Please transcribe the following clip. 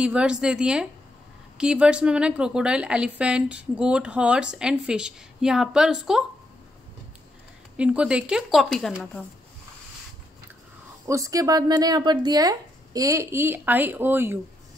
Keywords दे दिए हैं। Keywords में मैंने crocodile, elephant, goat, horse and fish, यहाँ पर उसको इनको देख के कॉपी करना था। उसके बाद मैंने यहाँ पर दिया है AEIOU।